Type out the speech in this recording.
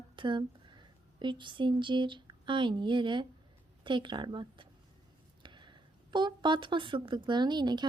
Battım. 3 zincir, aynı yere tekrar battım. Bu batma sıklıklarını yine